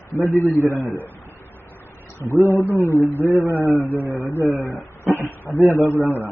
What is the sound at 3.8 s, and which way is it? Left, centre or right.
Speech, left.